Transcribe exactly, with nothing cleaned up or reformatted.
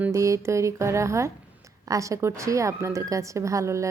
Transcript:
দিয়ে তৈরি করা হয়। আশা করছি আপনাদের কাছে ভালো লাগে।